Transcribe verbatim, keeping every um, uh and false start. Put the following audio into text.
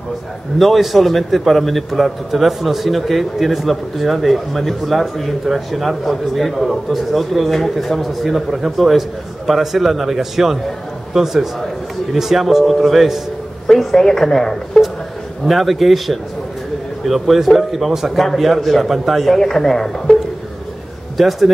No es solamente para manipular tu teléfono, sino que tienes la oportunidad de manipular y interaccionar con tu vehículo. Entonces, otro demo que estamos haciendo, por ejemplo, es para hacer la navegación. Entonces, iniciamos otra vez. Please say a command. Navigation. Y lo puedes ver que vamos a cambiar de la pantalla. Say a command. Destination.